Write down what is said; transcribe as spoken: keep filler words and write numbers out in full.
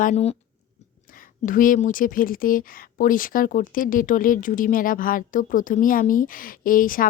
জীবাণু ধুয়ে মুছে ফেলতে, পরিষ্কার করতে ডেটলের জুড়ি মেলা ভার। তো প্রথমেই আমি এই।